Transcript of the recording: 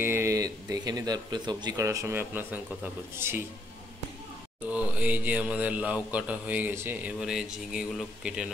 দেখে নি, তারপরে সবজি কাটার সময় আপনার সঙ্গে কথা বলছি। তো এই যে আমাদের লাউ কাটা হয়ে গেছে, এবারে ঝিঙেগুলো কেটে নেব।